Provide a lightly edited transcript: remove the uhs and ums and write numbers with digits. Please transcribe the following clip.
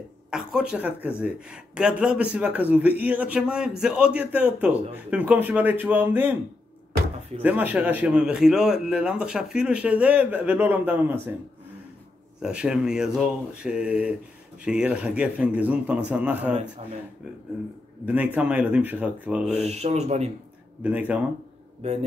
אחות של אחד כזה, גדלה בסביבה כזו, והיא יראת שמיים, זה עוד יותר טוב. במקום שבעלי תשובה עומדים. זה מה שרש"י אומר, וכי לא ללמד עכשיו אפילו שזה, ולא למדה ממעשיהם. זה השם יעזור שיהיה לך גפן, געזונט, פרנסה, נחת. בני כמה ילדים שלך כבר? שלוש בנים. בני כמה? בני.